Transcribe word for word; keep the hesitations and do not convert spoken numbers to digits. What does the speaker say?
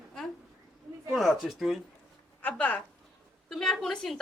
হ্যাঁ? কোন যাচ্ছিস তুই? আব্বা, তুমি আর কোনো চিন্তা।